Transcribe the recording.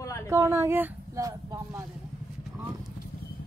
कौन आ गया?